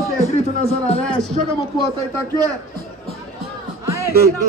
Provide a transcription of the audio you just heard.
Grito na Zona Leste, joga a mão pro alto aí, tá aqui.